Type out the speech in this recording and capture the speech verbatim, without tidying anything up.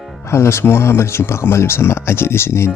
Halo semua, berjumpa kembali bersama Aji di sini.